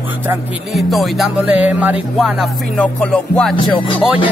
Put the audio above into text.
Tranquilito y dándole marihuana fino con los guachos. Oye.